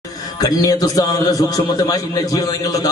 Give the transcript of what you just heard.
കണ്ണിയത്ത് ഉസ്താദ് സൂക്ഷ്മത്തമായി ഇന്ന ജീവൻ നിങ്ങളുടെ.